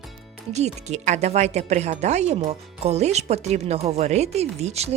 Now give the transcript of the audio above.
Дітки, а давайте пригадаємо, коли ж потрібно говорити ввічливо.